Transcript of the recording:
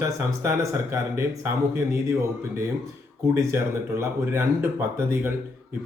സംസ്ഥാന സർക്കാരിന്റെയും സാമൂഹ്യ നീതി വകുപ്പിന്റെയും കൂടിച്ചേർന്നിട്ടുള്ള ഒരു രണ്ട് പദ്ധതികൾ.